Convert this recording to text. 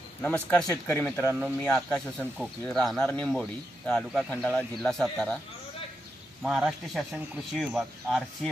नमस्कार शेतकरी मित्रांनो, मी आकाश वसंत कोकीळ, राहणार निंबोडी, तालुका खंडाळा, जिल्हा सातारा. महाराष्ट्र शासन कृषी विभाग RCS.